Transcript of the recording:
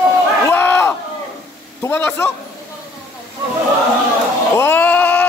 와! 도망갔어? 와!